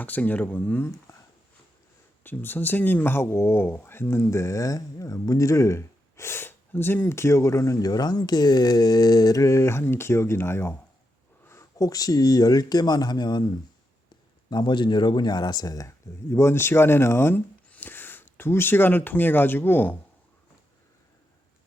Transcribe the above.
학생 여러분, 지금 선생님하고 했는데 문의를 선생님 기억으로는 11개를 한 기억이 나요. 혹시 이 10개만 하면 나머지는 여러분이 알아서 해야 돼요. 이번 시간에는 2시간을 통해 가지고.